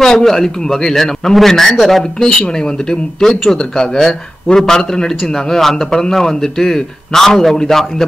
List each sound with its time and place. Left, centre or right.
0.0 s speech: centre
2.2 s speech: left